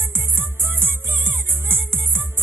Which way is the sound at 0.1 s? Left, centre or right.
Right.